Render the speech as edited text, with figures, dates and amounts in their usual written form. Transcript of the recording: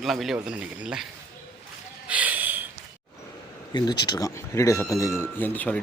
எல்லாம் வெளியே வருதுன்னு நினைக்கிறேன்ல. எந்திரிச்சிட்ருக்கான். ரேடியோ சத்தம் கேட்குது. எந்திரிச்சு.